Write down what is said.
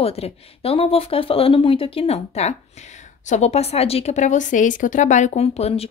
Outra. Então, não vou ficar falando muito aqui não, tá? Só vou passar a dica pra vocês que eu trabalho com um pano de